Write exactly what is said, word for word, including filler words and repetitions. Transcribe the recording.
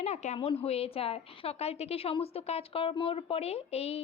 না কেমন হয়ে যায়। সকাল থেকে সমস্ত কাজকর্মর পরে এই।